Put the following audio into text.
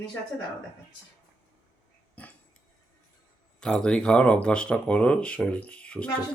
জিনিস আছে, দাঁড়াও দেখাচ্ছি। তাড়াতাড়ি খাওয়ার অভ্যাসটা করো, শরীর সুস্থ।